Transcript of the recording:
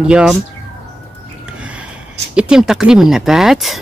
اليوم يتم تقليم النبات.